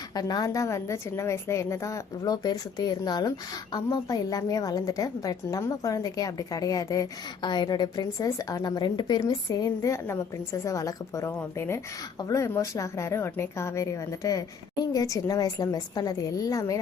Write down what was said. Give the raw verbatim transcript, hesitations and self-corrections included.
நான் தான் வந்து சின்ன வயசில் என்ன தான் இவ்வளோ பேர் சுற்றி இருந்தாலும் அம்மா அப்பா எல்லாமே வளர்ந்துட்டேன். பட் நம்ம குழந்தைக்கே அப்படி கிடையாது. என்னுடைய பிரின்சஸ், நம்ம ரெண்டு பேருமே சேர்ந்து நம்ம பிரின்சஸை வளர்க்க போகிறோம் அப்படின்னு அவ்வளோ எமோஷனல் ஆகுறாரு. உடனே காவேரி வந்துட்டு, நீங்கள் சின்ன வயசில் மிஸ் பண்ணது எல்லாமே.